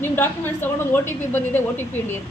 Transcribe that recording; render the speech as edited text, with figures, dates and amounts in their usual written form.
ನಿಮ್ಮ ಡಾಕ್ಯುಮೆಂಟ್ಸ್ ತೊಗೊಂಡು ಒಂದು OTP ಬಂದಿದೆ, OTP ಹೇಳಿ ಅಂತ.